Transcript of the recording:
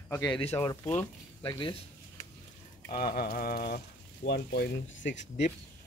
Okay, this is our pool like this. 1.6 deep.